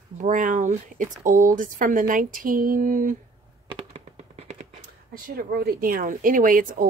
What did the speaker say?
Brown. It's old. It's from the 19... I should have wrote it down. Anyway, it's old.